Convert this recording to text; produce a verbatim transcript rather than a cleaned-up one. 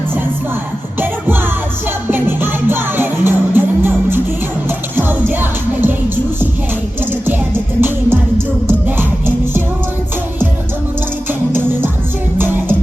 Smile. Better watch out, baby, I bite. Let 'em know, let 'em know, T K O. Hold up, 나 예의주시해. 가볍게 됐더니 말이 you be back. And you want to you don't like that. 눈을 맞출 때.